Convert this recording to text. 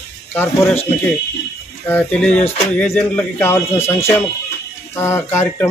కార్పొరేషన్కి తెలియజేస్తూ ఏజెంట్లకి కావాల్సిన సంక్షేమ కార్యక్రమం.